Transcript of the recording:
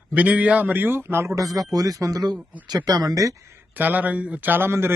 బెనేవియా మరియు నాలుగో డోసుగా పోలీస్ మందులు చెప్పామండి. చాలా మంది.